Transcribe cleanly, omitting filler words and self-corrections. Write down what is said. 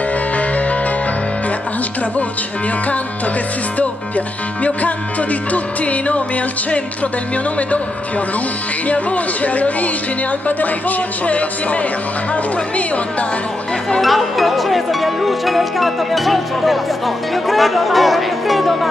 Mia altra voce, mio canto che si sdoppia, mio canto di tutti i nomi al centro del mio nome doppio. Mia voce all'origine, alba della voce di me, altro mio andare. Mio sono doppio acceso, mia luce nel canto, mia voce doppia, mio credo amaro, mio credo amaro.